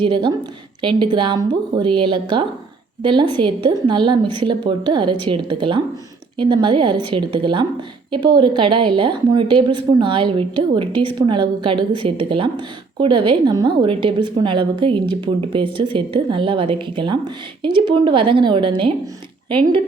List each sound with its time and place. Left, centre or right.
0.0 s a woman's voice: centre